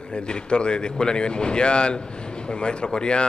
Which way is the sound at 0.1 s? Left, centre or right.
Left.